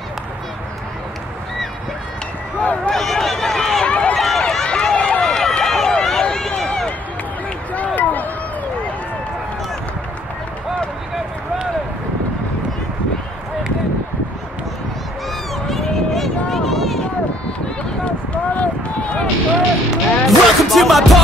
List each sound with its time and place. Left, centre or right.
2.6 s speech: left
2.9 s a sound: centre
3.8 s run: centre
4.2 s run: centre
4.6 s run: centre
7.7 s run: left
15.7 s a sound: centre
18.0 s run: left
19.9 s music: centre